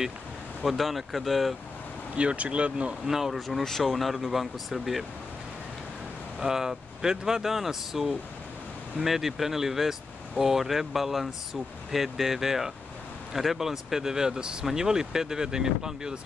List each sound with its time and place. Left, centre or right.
0.7 s speech: centre
2.1 s speech: right
3.1 s speech: centre
3.3 s speech: centre
6.4 s speech: centre